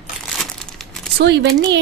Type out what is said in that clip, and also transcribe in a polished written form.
So ఇవన్నీ.